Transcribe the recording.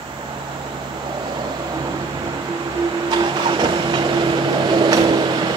(no speech)